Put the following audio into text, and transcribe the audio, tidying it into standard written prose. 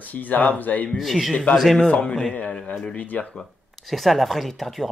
Si Isara vous a ému, n'hésitez pas à le lui formuler, à le lui dire, quoi. C'est ça la vraie littérature.